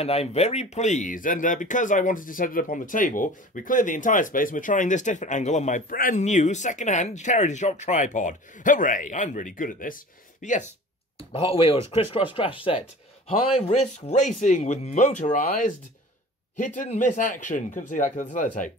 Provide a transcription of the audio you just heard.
And I'm very pleased. And because I wanted to set it up on the table, we cleared the entire space and we're trying this different angle on my brand new second-hand charity shop tripod. Hooray! I'm really good at this. But yes, the Hot Wheels CrissCross Crash Set. High-risk racing with motorized hit and miss action. Couldn't see that because of the sellotape.